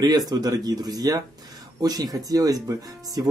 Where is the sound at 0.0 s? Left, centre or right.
Right.